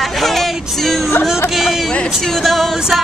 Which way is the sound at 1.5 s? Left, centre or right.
Centre.